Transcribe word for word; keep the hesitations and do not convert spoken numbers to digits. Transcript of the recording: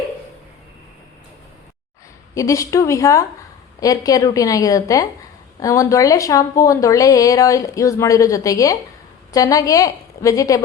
ಇದಿಷ್ಟು Viha hair care routine ಆಗಿರುತ್ತೆ. ಒಂದೊಳ್ಳೆ ಶಾಂಪು, ಒಂದೊಳ್ಳೆ hair oil use ಮಾಡಿರೋ ಜೊತೆಗೆ ಚೆನ್ನಾಗೇ ವೆಜಿಟೇಬಲ್.